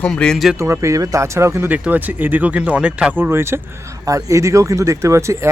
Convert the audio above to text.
রেঞ্জের তোমরা পেয়ে যাবে। তাছাড়াও কিন্তু দেখতে পাচ্ছি এদিকেও কিন্তু অনেক ঠাকুর রয়েছে, আর এদিকেও কিন্তু দেখতে পাচ্ছি।